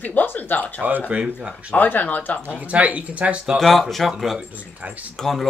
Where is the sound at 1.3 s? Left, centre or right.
Right.